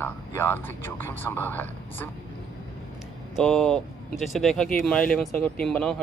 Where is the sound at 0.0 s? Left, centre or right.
Centre.